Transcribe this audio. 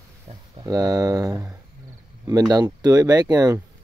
Là mình đang tưới bét nha.